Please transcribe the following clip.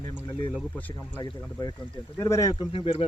ನೇಮ್ಗಳಲ್ಲಿ ಲಘು ಪೋಷಕಾಂಶಗಳಾಗಿರ್ತಕ್ಕಂಥ ಬಯೋ 20 ಅಂತ ಬೇರೆ ಬೇರೆ ಕಂಪ್ನಿ ಬೇರೆ ಬೇರೆ.